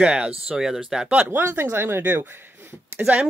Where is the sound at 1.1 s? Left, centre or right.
Right.